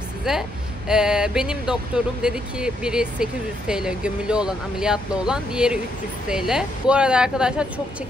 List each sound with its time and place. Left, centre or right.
0.2 s speech: centre